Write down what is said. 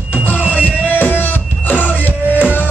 Oh yeah, oh yeah.